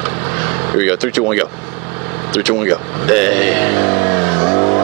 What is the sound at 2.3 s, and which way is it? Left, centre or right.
Vehicle, centre.